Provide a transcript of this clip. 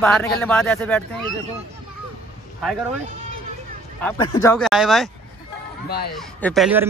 बाहर निकलने के बाद ऐसे बैठते हैं, ये देखो। हाय करो भाई, आप करना चाहोगे? Hi bye. Bye. ये पहली बार।